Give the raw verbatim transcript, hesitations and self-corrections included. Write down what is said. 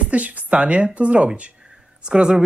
Jesteś w stanie to zrobić. Skoro zrobiłeś